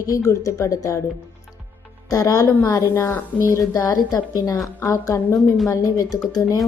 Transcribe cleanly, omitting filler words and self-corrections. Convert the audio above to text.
గుర్తుపడతాడు. తరాలు మారినా, మీరు దారి తప్పినా ఆ కన్ను మిమ్మల్ని వెతుకుతూనే.